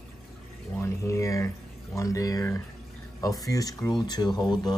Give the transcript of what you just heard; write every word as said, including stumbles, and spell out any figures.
One here, one there. A few screws to hold the